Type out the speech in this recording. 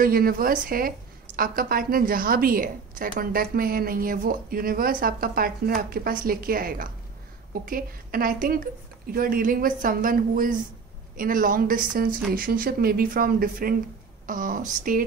जो यूनिवर्स है, आपका पार्टनर जहाँ भी है, चाहे कांटेक्ट में है नहीं है, वो यूनिवर्स आपका पार्टनर आपके पास लेके आएगा। Okay, and I think you are dealing with someone who is in a long distance relationship, maybe from different state.